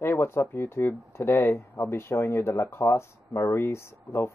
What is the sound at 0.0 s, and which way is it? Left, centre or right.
Speech, left.